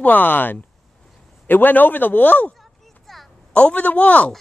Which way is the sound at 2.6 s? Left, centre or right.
Centre.